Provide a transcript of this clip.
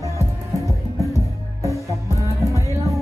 กลับมาทำไมเล่า